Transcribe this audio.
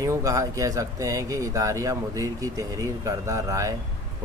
यूँ कह सकते हैं कि इदारिया मुदीर की तहरीर करदा राय।